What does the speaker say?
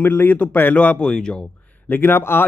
मिल रही है तो पहले आप वहीं जाओ। लेकिन आप